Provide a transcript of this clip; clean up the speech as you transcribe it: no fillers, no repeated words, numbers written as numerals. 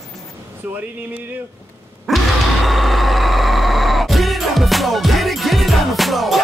So what do you need me to do? Get it on the floor, get it on the floor.